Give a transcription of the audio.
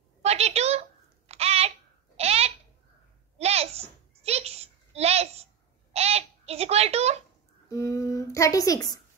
42 add 8 less 6 less 8 is equal to 36.